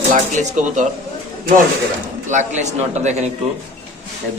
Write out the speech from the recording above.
লাকলেস কবুতর। নর। লাকলেস নটটা দেখেন একটু।